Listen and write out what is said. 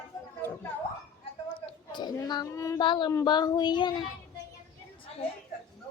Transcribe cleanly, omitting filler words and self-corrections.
લંબા લંબા હોય છે ને.